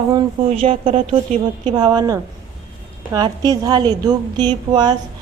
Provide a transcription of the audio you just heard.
राहून पूजा करत होती भक्तिभावानं. आरती झाली, धूप दीप वास.